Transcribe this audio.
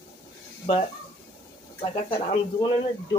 But like I said, I'm doing an